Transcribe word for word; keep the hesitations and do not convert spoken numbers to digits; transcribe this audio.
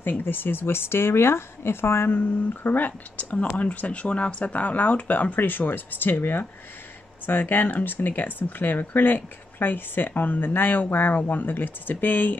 I think this is Wisteria, if I am correct. I'm not one hundred percent sure now I've said that out loud, but I'm pretty sure it's Wisteria. So again, I'm just going to get some clear acrylic, place it on the nail where I want the glitter to be.